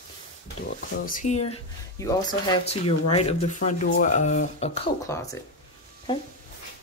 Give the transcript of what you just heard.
Door close here. You also have to your right of the front door a coat closet. Okay.